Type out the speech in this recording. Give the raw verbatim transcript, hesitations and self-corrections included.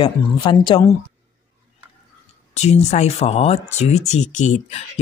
五分鐘。轉細火煮至杰。